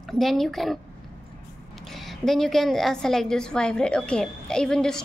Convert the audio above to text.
Then you can select this vibrate. Okay, even this.